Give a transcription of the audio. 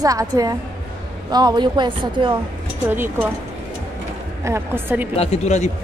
Scusate. No, voglio questa, Teo, te lo dico. Costa di più. La che dura di più.